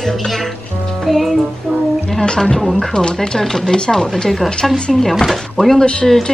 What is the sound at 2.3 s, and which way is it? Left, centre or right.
Speech, centre.